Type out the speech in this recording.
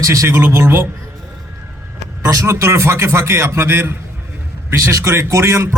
সেগুলো বলবো। প্রশ্নোত্তরের ফাঁকে ফাঁকে আপনাদের বিশেষ করে কোরিয়ান।